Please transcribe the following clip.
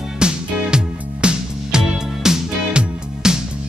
(no speech)